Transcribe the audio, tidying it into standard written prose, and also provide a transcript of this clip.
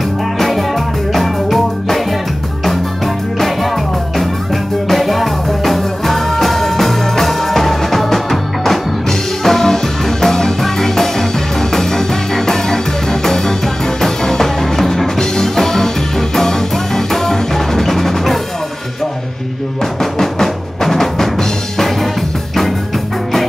And everybody around won't finish. Back to the hall, back to the bar where the monster the king of all I had another. Go down to the be the rock.